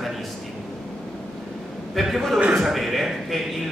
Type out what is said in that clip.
Satanisti. Perché voi dovete sapere che il